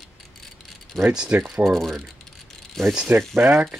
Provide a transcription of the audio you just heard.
Right stick forward. Right stick back.